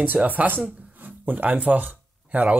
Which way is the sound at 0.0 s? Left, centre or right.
Right.